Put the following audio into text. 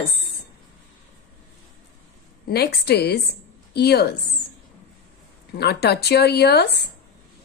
Next is ears. Now touch your ears.